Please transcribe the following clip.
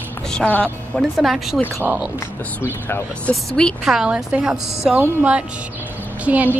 Shop. What is it actually called? The Sweet Palace. The Sweet Palace. They have so much candy.